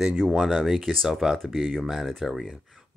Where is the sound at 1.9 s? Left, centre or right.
Centre.